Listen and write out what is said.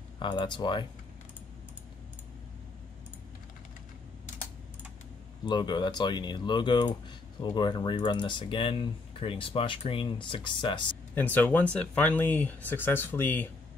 That's why. Logo, that's all you need. Logo. So we'll go ahead and rerun this again, creating splash screen, success. And so once it finally successfully